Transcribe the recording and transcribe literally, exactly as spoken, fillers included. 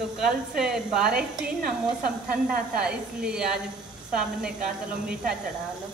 तो कल से बारिश थी ना, मौसम ठंडा था, इसलिए आज सब ने कहा चलो मीठा चढ़ा लो।